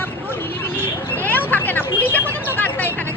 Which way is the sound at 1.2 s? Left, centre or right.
Left.